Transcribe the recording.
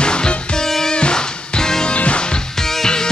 (no speech)